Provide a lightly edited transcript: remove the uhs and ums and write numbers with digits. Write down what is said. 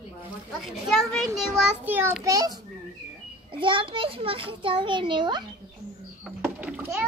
Mag ik zo weer nieuw als die op is? Als die op is, mag ik zo weer nieuwe?